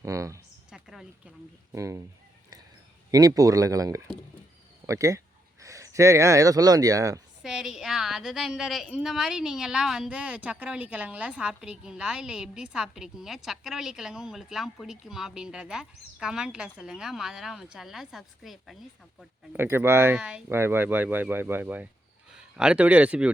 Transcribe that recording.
சக்கரவள்ளி கிழங்கு. இனிப்பு உருளைக்கிழங்கு. ஓகே, சரி. ஏதோ சொல்ல வந்தியா? சரி, அதுதான். இந்த மாதிரி நீங்கள்லாம் வந்து சக்கரவள்ளி கிழங்குலாம் சாப்பிட்ருக்கீங்களா, இல்லை எப்படி சாப்பிட்ருக்கீங்க? சக்கரவள்ளி கிழங்கு உங்களுக்குலாம் பிடிக்குமா அப்படின்றத கமெண்ட்டில் சொல்லுங்கள். மறக்காம சேனலை சப்ஸ்கிரைப் பண்ணி சப்போர்ட் பண்ணுங்கள். Okay, bye bye bye bye bye bye bye bye. அடுத்த வீடியோ ரெசிபி.